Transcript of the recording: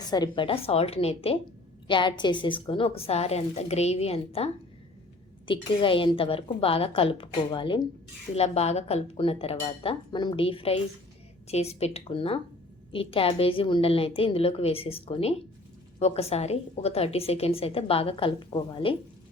సరిపడా సాల్ట్ని అయితే యాడ్ చేసేసుకొని ఒకసారి అంతా గ్రేవీ అంతా థిక్గా అయ్యేంత వరకు బాగా కలుపుకోవాలి. ఇలా బాగా కలుపుకున్న తర్వాత మనం డీప్ ఫ్రై చేసి పెట్టుకున్న ఈ క్యాబేజీ ఉండలను అయితే ఇందులోకి వేసేసుకొని ఒకసారి ఒక 30 సెకండ్స్ అయితే బాగా కలుపుకోవాలి.